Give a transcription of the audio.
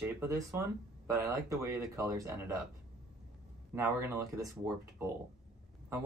Shape of this one, but I like the way the colors ended up. Now we're going to look at this warped bowl. I